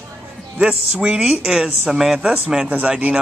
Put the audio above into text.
This sweetie is Samantha. Samantha's ID